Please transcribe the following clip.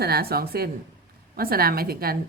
นาสองเส้น วาสนาหมายถึงการ